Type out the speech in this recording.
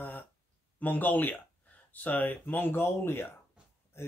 Mongolia. So Mongolia.